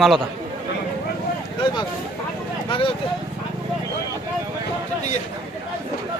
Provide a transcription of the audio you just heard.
माल होता.